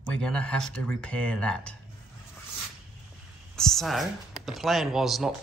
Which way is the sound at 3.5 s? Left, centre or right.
Centre.